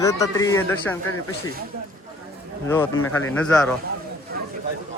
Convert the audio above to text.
દત્તાત્રેય દર્શન કરી પછી જો તમે ખાલી નજારો.